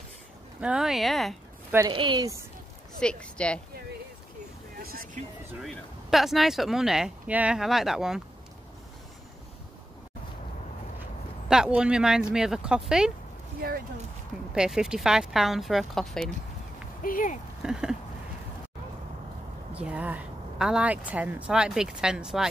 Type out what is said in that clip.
Oh yeah, but it is 60. Yeah, it is cute. This is cute for Zarina. That's nice for money. Yeah, I like that one. That one reminds me of a coffin. Yeah, it does. Pay £55 for a coffin. Yeah, I like tents. I like big tents like